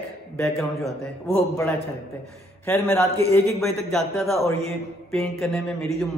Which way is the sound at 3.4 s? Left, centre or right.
Centre.